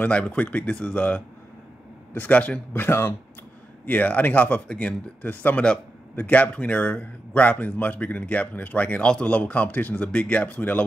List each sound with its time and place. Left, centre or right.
0.0 s a man's voice: left
2.7 s speech: left
3.8 s a man's voice: left
4.6 s speech: centre
5.2 s a man's voice: left